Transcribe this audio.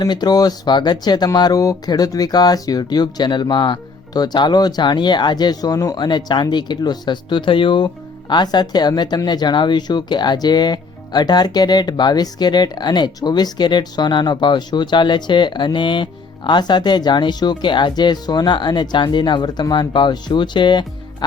મિત્રો, સ્વાગત છે તમારું ખેડૂત વિકાસ યુટ્યુબ ચેનલમાં. તો ચાલો જાણીએ આજે સોનું અને ચાંદી કેટલું સસ્તું થયું. આ સાથે અમે તમને જણાવીશું કે આજે 18 કેરેટ, 22 કેરેટ અને 24 કેરેટ સોનાનો ભાવ શું ચાલે છે અને આ સાથે જાણીશું કે આજે સોના અને ચાંદીના વર્તમાન ભાવ શું છે.